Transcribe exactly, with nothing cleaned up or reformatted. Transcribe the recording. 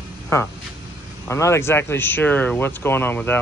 Huh. I'm not exactly sure what's going on with that.